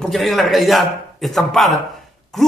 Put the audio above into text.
Porque hay la realidad estampada.